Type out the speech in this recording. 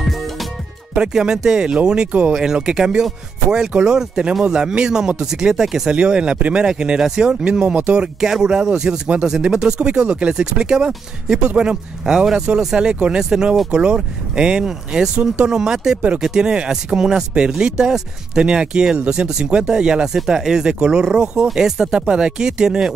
Prácticamente lo único en lo que cambió fue el color. Tenemos la misma motocicleta que salió en la primera generación, mismo motor carburado, 250 centímetros cúbicos, lo que les explicaba. Y pues bueno, ahora solo sale con este nuevo color. Es un tono mate, pero que tiene así como unas perlitas. Tenía aquí el 250, ya la Z es de color rojo. Esta tapa de aquí tiene